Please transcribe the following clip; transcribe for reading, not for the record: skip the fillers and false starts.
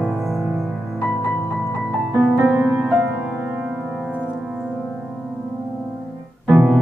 (no speech)